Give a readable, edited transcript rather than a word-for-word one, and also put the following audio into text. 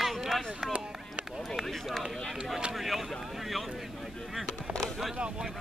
Come here, yo. Come here, yo. Come here. Good.